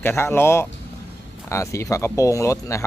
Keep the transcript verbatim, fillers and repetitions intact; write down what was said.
กระทะล้อ อาสีฝากระโปรงรถนะครับ